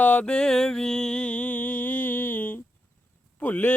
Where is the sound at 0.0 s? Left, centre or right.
Left.